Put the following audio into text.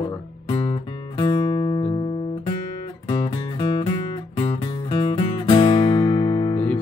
Then you